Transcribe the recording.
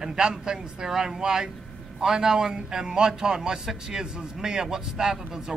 And done things their own way. I know in my time, my 6 years as mayor, what started as a